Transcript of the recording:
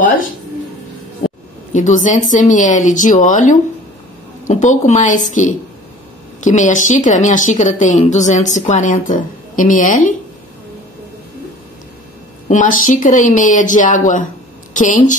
Pode. E 200 ml de óleo, um pouco mais que meia xícara, a minha xícara tem 240 ml. Uma xícara e meia de água quente.